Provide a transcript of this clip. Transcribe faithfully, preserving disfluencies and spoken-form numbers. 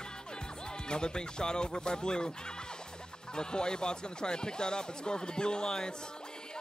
Another being shot over by Blue. The Kawaii Bot's gonna try to pick that up and score for the Blue Alliance.